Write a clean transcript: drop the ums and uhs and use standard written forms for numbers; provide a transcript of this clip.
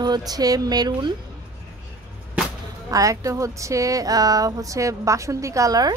হচ্ছে মেরুন, আর একটা হচ্ছে বাসন্তী কালার।